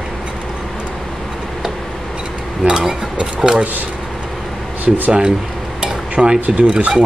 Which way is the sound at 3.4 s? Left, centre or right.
Centre.